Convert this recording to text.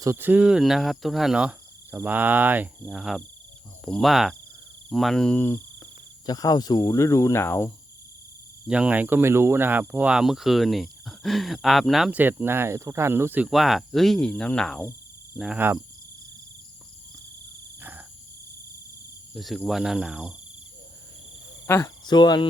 สดชื่นนะครับ ทุกท่านเนาะสบายนะครับ ผมว่า มัน จะเข้าสู่ฤดูหนาว ยังไงก็ไม่รู้นะครับ เพราะว่าเมื่อคืนนี่ อาบน้ำเสร็จนะทุกท่านรู้สึกว่าเอ้ยหนาวหนาวนะครับ รู้สึกว่าหน้าหนาว อ่ะส่วน